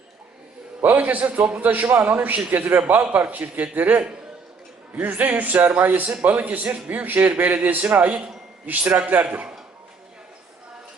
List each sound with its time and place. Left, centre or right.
0.8 s a man's voice: right
9.2 s a man's voice: right